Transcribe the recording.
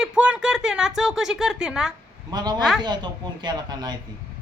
Phone करते ना, चौकशी करते ना. मला माहिती काय तो फोन केला का नाही ती.